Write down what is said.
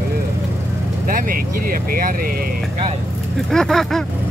Boludo. Dame, quiero ir a pegar cal.